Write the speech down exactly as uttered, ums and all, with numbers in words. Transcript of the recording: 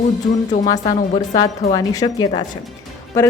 જૂન ચોમાસાનો વરસાદ થવાની શક્યતા છે.